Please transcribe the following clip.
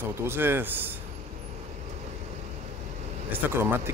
Autobuses, esta cromática.